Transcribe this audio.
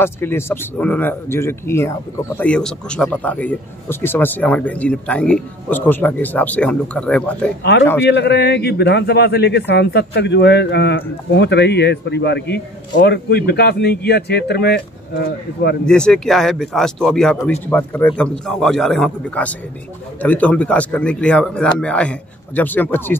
के लिए सब उन्होंने जो जो की है, आपको पता ही है, वो सब घोषणा पता आ गई है। उसकी समस्या हमारी बहन जी निपटाएंगी, उस घोषणा के हिसाब से हम लोग कर रहे हैं बातें। आरोप ये लग रहे हैं कि विधानसभा से लेकर सांसद तक जो है पहुंच रही है इस परिवार की और कोई विकास नहीं किया क्षेत्र में। इस बारे में जैसे क्या है, विकास तो अभी आप अभी की बात कर रहे थे, हम गाँव गाँव जा रहे हैं, वहाँ कोई विकास है नहीं, तभी तो हम विकास करने के लिए मैदान में आए हैं। और जब से हम 25